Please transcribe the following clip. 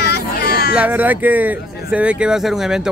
La verdad que se ve que va a ser un evento.